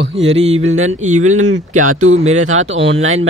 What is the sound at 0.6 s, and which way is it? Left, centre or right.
Speech, right.